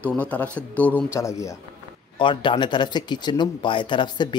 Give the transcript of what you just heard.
दोनों तरफ से दो रूम चला गया और दाहिने तरफ से किचन रूम, बाएं तरफ से।